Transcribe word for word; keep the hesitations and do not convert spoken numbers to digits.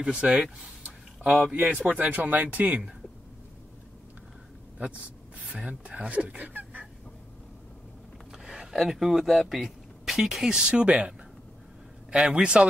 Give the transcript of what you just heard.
You could say, of E A Sports N H L nineteen. That's fantastic. And who would that be? P K Subban. And we saw